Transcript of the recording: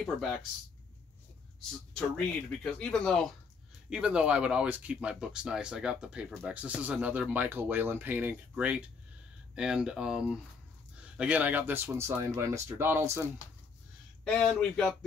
Paperbacks to read, because even though I would always keep my books nice, I got the paperbacks. This is another Michael Whelan painting. Great. And again, I got this one signed by Mr. Donaldson. And we've got